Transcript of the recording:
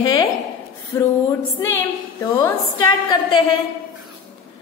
है fruits name. तो start करते हैं।